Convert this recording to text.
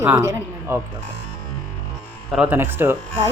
ఎవరిది అని అడిగినాడు. ఓకే. తర్వాత నెక్స్ట్.